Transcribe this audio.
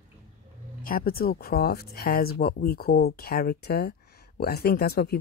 Capital Craft has what we call character. I think that's what people